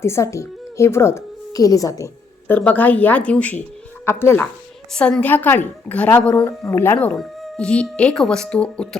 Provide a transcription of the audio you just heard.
साठी हे व्रत केले जाते. तर बघा, या दिवशी आपल्याला संध्याकाळी घरावरून, मुलांवरून ही एक वस्तू.